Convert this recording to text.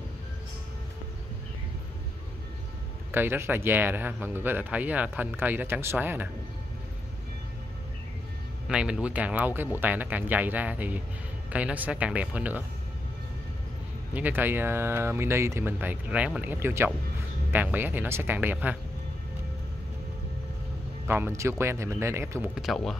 Cây rất là già rồi ha, mọi người có thể thấy thân cây nó trắng xóa nè. Này mình nuôi càng lâu cái bộ tàn nó càng dày ra thì cây nó sẽ càng đẹp hơn nữa. Những cái cây mini thì mình phải ráng mình ép vô chậu, càng bé thì nó sẽ càng đẹp ha. Còn mình chưa quen thì mình nên ép vô một cái chậu.